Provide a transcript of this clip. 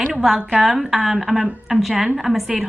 Welcome. I'm Jen. I'm a stay-at-home